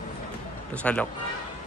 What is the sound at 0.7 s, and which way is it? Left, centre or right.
Speech, centre.